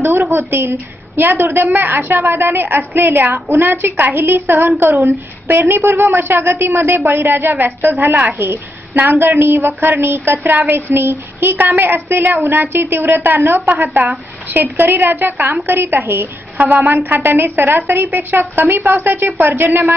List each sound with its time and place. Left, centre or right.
0.0 s a woman's voice: right
16.5 s a woman's voice: right